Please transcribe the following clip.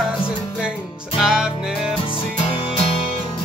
Things I've never seen.